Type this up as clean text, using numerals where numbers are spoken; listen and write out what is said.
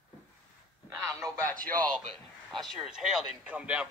Now, I don't know about y'all, but I sure as hell didn't come down.